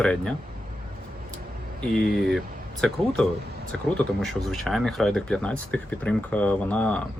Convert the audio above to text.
Середня. І це круто, тому що в звичайних райдах 15 підтримка, вона